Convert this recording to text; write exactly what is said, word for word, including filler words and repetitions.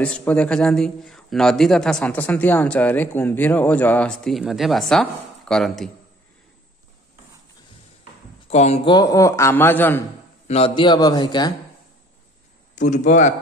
ସରୀସୃପ ଦେଖାଯାଆନ୍ତି। ନଦୀ ତଥା ସନ୍ତସନ୍ତିଆ ଅଞ୍ଚଳରେ କୁମ୍ଭୀର ଓ ଜଳହସ୍ତୀ ମଧ୍ୟ ବାସ କରନ୍ତି। କଙ୍ଗୋ ଓ ଆମାଜନ ନଦୀ ଅବବାହିକା ପୂର୍ବ।